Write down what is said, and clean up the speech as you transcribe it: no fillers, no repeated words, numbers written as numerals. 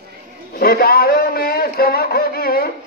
सितारों में चमक होगी।